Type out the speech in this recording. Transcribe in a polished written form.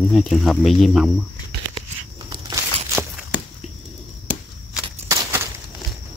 Những trường hợp bị viêm họng.